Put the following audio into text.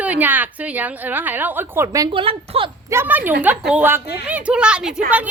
ซื้อหยากซื้อหยังเออมาให้เราโอ้ยโคตรแมงกูลังโทษอย่ามายุ่งกับกูว่ะกูมีธุระนี่ที่บ้าน。